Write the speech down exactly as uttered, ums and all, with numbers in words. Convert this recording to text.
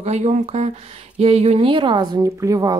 Влагоемкая. Я ее ни разу не поливала.